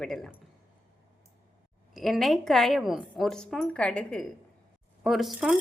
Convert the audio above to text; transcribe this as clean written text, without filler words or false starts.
விடலாம். எண்ணெய் காயவும். ஒரு ஸ்பூன் கடுகு, ஒரு ஸ்பூன்.